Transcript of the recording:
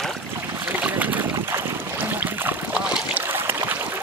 (no speech)